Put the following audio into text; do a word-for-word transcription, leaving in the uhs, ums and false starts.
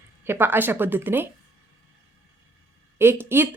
हे पहा, अशा पद्धतीने एक ईत.